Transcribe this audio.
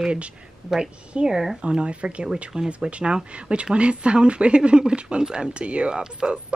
Right here. Oh no, I forget which one is which now. Which one is Soundwave and which one's MTU. I'm so